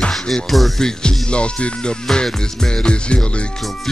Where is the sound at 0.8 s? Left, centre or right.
Centre.